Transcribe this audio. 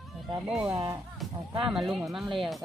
แต่ตาโบว่าเอาก้ามาลงไว้มั่งแล้ว